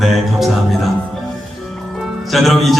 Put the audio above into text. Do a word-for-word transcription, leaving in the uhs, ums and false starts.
네, 감사합니다. 자, 그럼 이제.